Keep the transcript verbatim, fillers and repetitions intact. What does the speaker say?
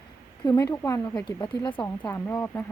คือไม่ทุกวันหรอกค่ะเก็บอาทิตย์ละสองสามรอบนะคะ